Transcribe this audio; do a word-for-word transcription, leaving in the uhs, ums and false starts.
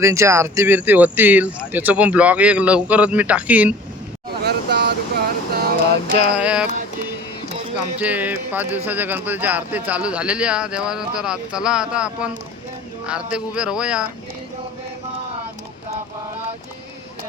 त्यांच्या आरती बिरती होतील, त्याचं पण ब्लॉग एक लवकरच मी टाकीन. आमच्या या आमचे पाच दिवसाच्या गणपतीची आरती चालू झालेली आहे देवानंतर. चला, आता आपण आरती उभे राहूया.